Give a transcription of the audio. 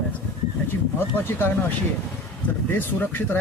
याची महत्त्वाची कारणं अशी आहे, जर देश सुरक्षित.